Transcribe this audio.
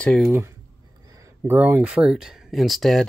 to growing fruit instead